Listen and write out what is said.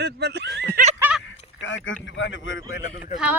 काय कसली पाणीपुरी पहिल्यांदाच.